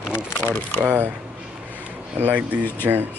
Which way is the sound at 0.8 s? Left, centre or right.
Right.